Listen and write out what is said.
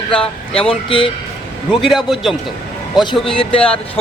এমনকি রোগীরা পর্যন্ত অসুবিধার।